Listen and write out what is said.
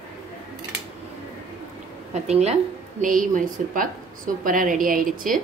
பார்த்தீங்களா, நெய் மைசூர் பாக் சூப்பராக ரெடி ஆயிடுச்சு.